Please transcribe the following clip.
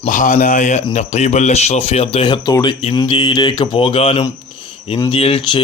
മഹാനായ നഖീബ് അൽ അഷ്റഫി അദ്ദേഹത്തോട് ഇന്ത്യയിലേക്ക് പോകാനും ഇന്ത്യയിൽ